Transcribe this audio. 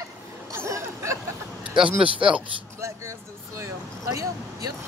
That's Miss Phelps. Black girls do swim. Oh, yep.